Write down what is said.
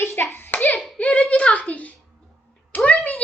İşte birinci taktik. Ölmeyecek.